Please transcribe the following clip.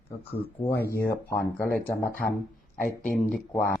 ก็คือกล้วยเยอะผ่อนก็เลยจะมาทำไอติมดีกว่า